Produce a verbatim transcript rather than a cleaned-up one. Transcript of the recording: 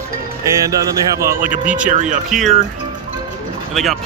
And uh, then they have a, like a beach area up here. And they got